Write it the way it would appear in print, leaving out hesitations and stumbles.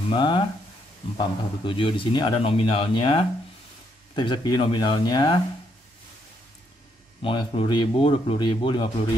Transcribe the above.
4417. Di sini ada nominalnya. Kita bisa pilih nominalnya. Mau yang 10.000, 20.000, 50.000.